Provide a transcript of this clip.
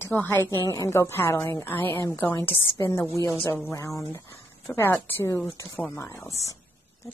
To go hiking and go paddling, I am going to spin the wheels around for about 2 to 4 miles.